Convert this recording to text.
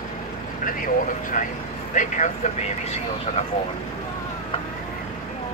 And in the autumn time, they count the baby seals that are born.